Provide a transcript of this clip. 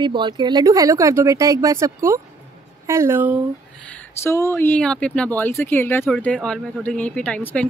Ball के Laddu hello कर दो बेटा एक बार सबको, हेलो। सो ये यहाँ पे अपना बॉल से खेल रहा है थोड़ी देर और मैं थोड़ी देर यहीं पे टाइम स्पेंड।